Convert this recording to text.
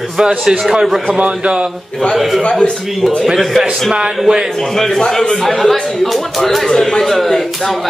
Versus Cobra Commander. May the best man win. I want to down.